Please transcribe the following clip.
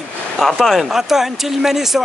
اعطاهن. اعطاهن تلمانيس.